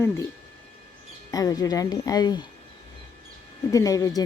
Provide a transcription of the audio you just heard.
ఉంది. అవి చూడండి, అది ఇది నైవేద్యం.